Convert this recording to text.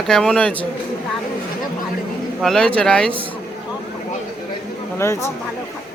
কেমন হয়েছে? ভালো হয়েছে রাইস? ভালো হয়েছে।